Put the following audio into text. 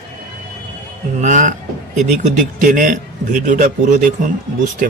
না এদিক ওদিক টেনে ভিডিওটা পুরো দেখুন, বুঝতে।